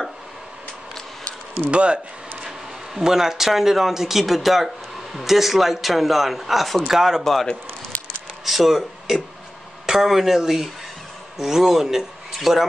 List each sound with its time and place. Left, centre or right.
1.7 s speech: right
2.4 s a man's voice: centre
7.9 s a sound: left
8.5 s a man's voice: centre
9.8 s a man's voice: centre